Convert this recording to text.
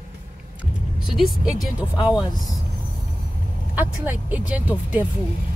So this agent of ours acting like agent of devil.